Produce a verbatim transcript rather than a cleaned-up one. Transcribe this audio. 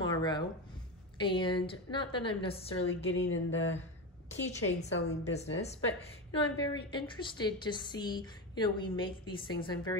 Tomorrow, and not that I'm necessarily getting in the keychain selling business, but you know, I'm very interested to see, you know, we make these things. I'm very